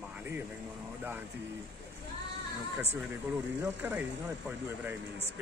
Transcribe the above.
Che vengono dati in occasione dei colori di Roccarainola e poi due premi speciali.